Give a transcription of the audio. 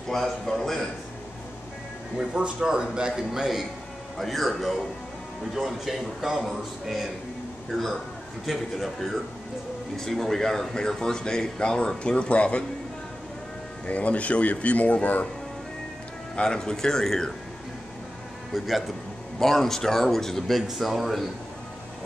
Supplies with our linens. When we first started back in May a year ago, we joined the Chamber of Commerce, and here's our certificate up here. You can see where we made our first day dollar of clear profit. And let me show you a few more of our items we carry here. We've got the Barn Star, which is a big seller in